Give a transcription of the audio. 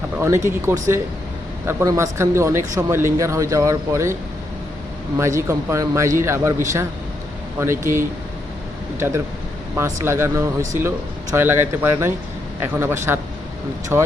আবার অনেকে কী করছে, তারপরে মাঝখান দিয়ে অনেক সময় লিঙ্গার হয়ে যাওয়ার পরে মাইজি কোম্পানি মাইজির আবার ভিসা, অনেকেই যাদের 5 লাগানো হয়েছিল 6 লাগাইতে পারে নাই, এখন আবার 7 6।